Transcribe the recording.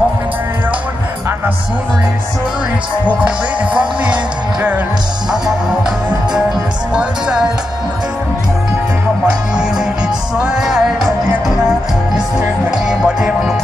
Coming round, and I soon reach, soon reach. Hope you're ready for me, girl. I'm a come girl, just hold tight. I'm a deal with it so right. Mr. The name of them look.